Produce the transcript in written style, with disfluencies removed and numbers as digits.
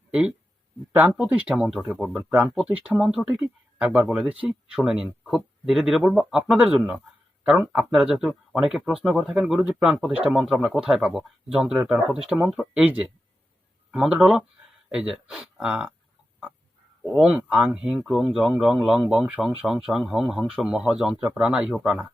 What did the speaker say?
এই প্রাণ প্রতিষ্ঠা মন্ত্রটি পড়বেন। প্রাণ প্রতিষ্ঠা মন্ত্রটি কি একবার বলে দিচ্ছি, শুনে নিন। খুব ধীরে ধীরে বলবো আপনাদের জন্য, কারণ আপনারা যেহেতু অনেকে প্রশ্ন করে থাকেন গুরুজি প্রাণ প্রতিষ্ঠা মন্ত্র আমরা কোথায় পাবো, যন্ত্রের প্রাণ প্রতিষ্ঠা মন্ত্র। এই যে মন্ত্রটা হলো এই যে ওং আং হিং ক্রোং জং রং লং বং song song song Hong Hansa মহ যন্ত্র প্রাণা ইহ প্রাণা।